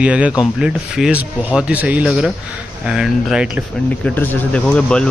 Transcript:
दिया गया complete. Face बहुत ही सही लग रहा है। And right left indicators जैसे देखोगे बल्ब।